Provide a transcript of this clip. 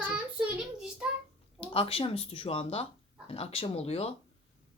Söyleyeyim dijital. Akşamüstü şu anda. Yani akşam oluyor.